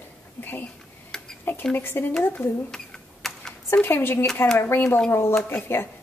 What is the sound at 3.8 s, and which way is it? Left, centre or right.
A woman's voice, left.